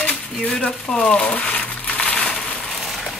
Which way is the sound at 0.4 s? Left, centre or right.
Centre.